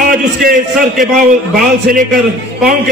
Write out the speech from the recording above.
आज उसके सर के बाल से लेकर पांव के।